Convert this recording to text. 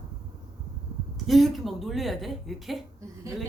이렇게 막 놀래야 돼? 이렇게?